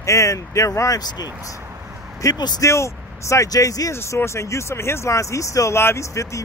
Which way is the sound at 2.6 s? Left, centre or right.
Left.